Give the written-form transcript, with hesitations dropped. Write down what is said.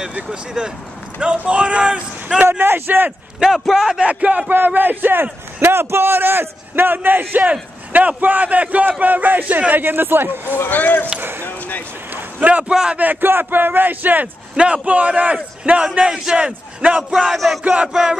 No borders! No nations! No private corporations! No borders! No nations! No private corporations! Again, this way. No nation. No private corporations! No borders! No nations! No private corporations!